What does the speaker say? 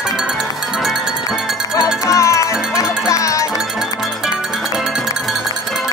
Well done, well done.